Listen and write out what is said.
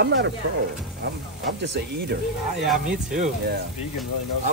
I'm not a pro. I'm just an eater. Yeah, me too. Yeah. Vegan really knows.